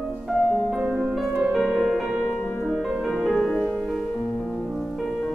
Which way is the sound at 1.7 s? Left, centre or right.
Centre.